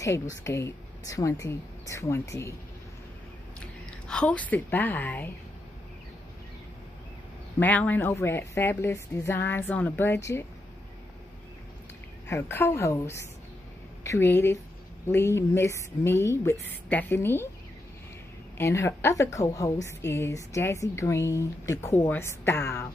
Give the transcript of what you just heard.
Tablescape 2020. Hosted by Marilyn over at Fabulous Designs on a Budget. Her co-host, Creatively Miss Me with Stephanie. And her other co-host is Jazzy Green Decor Style.